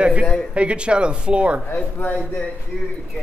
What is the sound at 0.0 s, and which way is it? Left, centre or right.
Speech, right.